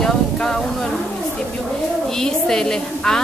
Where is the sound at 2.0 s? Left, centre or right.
Centre.